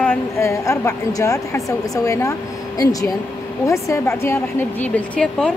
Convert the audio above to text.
4 انجات، سويناه انجين، وهسه بعدين راح نبدي بال taper.